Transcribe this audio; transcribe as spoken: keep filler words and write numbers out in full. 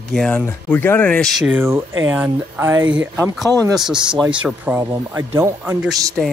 Again, we got an issue, and I, I'm calling this a slicer problem. I don't understand.